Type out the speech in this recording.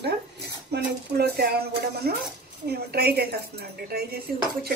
మన ఉప్పులో తేమను కూడా మనం డ్రై చేసేస్తున్నాం అండి. డ్రై చేసి ఉప్పు.